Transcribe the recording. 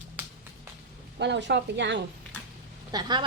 ว่าเราชอบหรือยัง แต่ถ้า